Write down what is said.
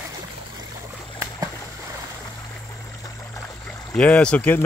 Yeah, so get